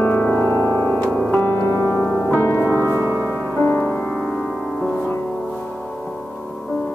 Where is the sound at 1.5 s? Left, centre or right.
Left.